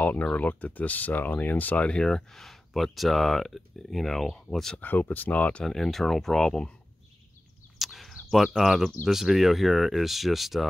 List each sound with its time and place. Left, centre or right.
0.0 s speech: left
1.9 s speech: centre
4.7 s speech: left
5.7 s speech: centre
7.8 s a sound: centre
9.0 s speech: centre